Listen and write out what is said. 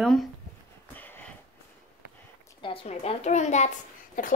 That's my bathroom. That's the